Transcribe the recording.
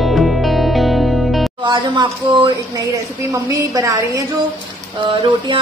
तो आज हम आपको एक नई रेसिपी मम्मी बना रही हैं जो रोटियां।